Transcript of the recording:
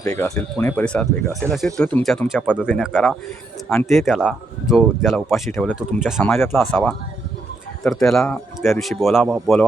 वेगळं असेल, पुणे परिसरात वेगळं असेल, असे तो तुमच्या तुमच्या पद्धतीने करा. आणि ते त्याला जो ज्याला उपाशी ठेवलं तो तुमच्या समाजातला असावा, तर त्याला त्या दिवशी बोलवा.